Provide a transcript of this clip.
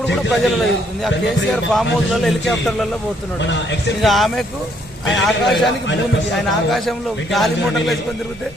కూడా ప్రజలలో తిరుగుతుంది. ఆ కేసీఆర్ ఫామ్ హౌస్లలో హెలికాప్టర్లలో పోతున్నాడు. ఇంకా ఆమెకు ఆయన ఆకాశానికి భూమికి, ఆయన ఆకాశంలో గాలి మోటార్లు వేసుకొని తిరిగితే.